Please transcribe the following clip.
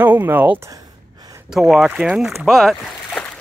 Melt to walk in, but